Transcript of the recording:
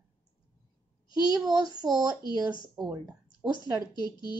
He was 4 years old. उस लड़के की।